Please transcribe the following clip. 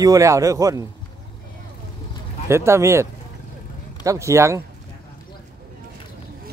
อยู่แล้วเด้อคน เห็นแต่มีดกับเขียง